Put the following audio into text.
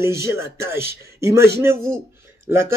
Alléger la tâche. Imaginez-vous la.